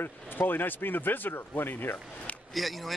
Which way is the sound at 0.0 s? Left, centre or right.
Left.